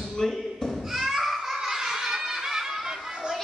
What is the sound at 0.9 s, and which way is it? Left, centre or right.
Children playing, centre.